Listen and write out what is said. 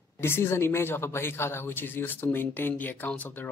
This is an image of a Bahi Khata which is used to maintain the accounts of the